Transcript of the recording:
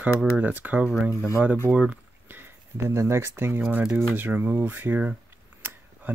cover that's covering the motherboard. And then the next thing you want to do is remove here.